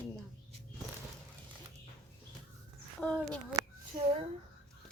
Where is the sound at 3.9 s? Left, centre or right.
Centre.